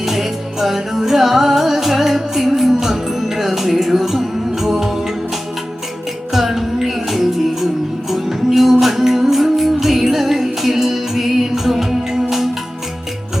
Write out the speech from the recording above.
അനുരാഗത്തിൻ മന്ത്രമെഴുതുമ്പോൾ കണ്ണിലെരിയും കുഞ്ഞുമൺ വിളക്കിൽ വീണ്ടും.